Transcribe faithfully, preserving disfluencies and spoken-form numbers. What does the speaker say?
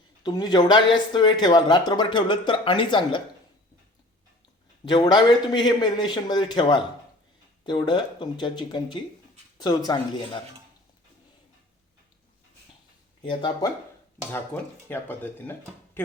तुम्ही जेवढा जास्त वेळ ठेवाल, रात्रभर ठेवलं तर आणि चांगलं. जेवढा वेळ तुम्ही हे मॅरिनेशनमध्ये ठेवाल तेवढं तुमच्या चिकनची चव चांगली येणार. हे आता आपण झाकून या पद्धतीनं ठेवू.